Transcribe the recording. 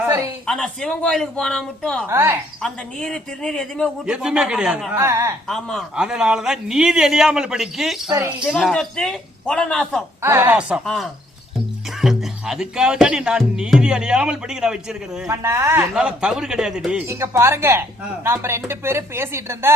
சரி. ஆனா சிவன் கோயிலுக்கு போனா மட்டும் அந்த நீர் திருநீர் எதுவுமே ஊத்தி எதுவுமே கிடையாது. ஆமா. அதனாலதான் நீதி அழியாமல் படிக்கு சிவன் சொத்து கொலநாசம். குலநாசம். அதுக்காக தானே நான் நீதி அழியாமல் படிக்க நான் வச்சிருக்கிறேன். மன்னா. என்னால தவறு கிடையாதுடி. இங்க பாருங்க, நாம ரெண்டு பேரும் பேசிட்டு இருந்தா.